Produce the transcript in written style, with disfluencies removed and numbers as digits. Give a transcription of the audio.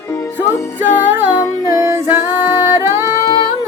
속절없는 사랑.